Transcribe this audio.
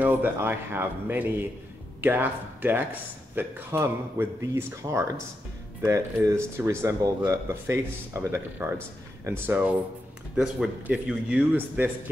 Know that I have many Gaff decks that come with these cards that is to resemble the face of a deck of cards. And so this would, if you use this